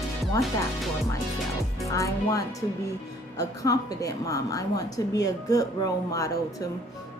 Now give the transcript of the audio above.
want that for myself. I want to be a confident mom. I want to be a good role model to